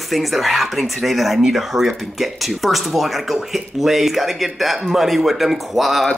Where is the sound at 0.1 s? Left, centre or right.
Centre.